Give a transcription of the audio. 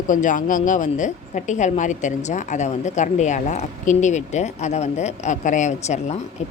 கொஞ்சம் அங்கங்கே வந்து கட்டிகள் மாதிரி தெரிஞ்சால் அதை வந்து கரண்டியால் கிண்டி விட்டு அதை வந்து கரைய வச்சிடலாம்.